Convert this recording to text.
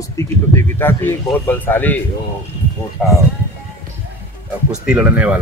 कुश्ती की प्रतियोगिता थी, एक बहुत बलशाली वो था कुश्ती लड़ने वाला।